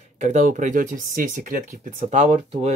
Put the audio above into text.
Когда вы пройдете все секретки в Pizza Tower, то вы